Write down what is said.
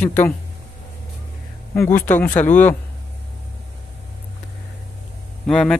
Washington. Un gusto, un saludo. Nuevamente.